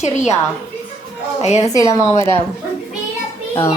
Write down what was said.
Chiria. Ayan sila mga madam. Oh.